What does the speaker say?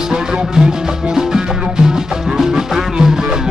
Salió por un portillo, se metió en la.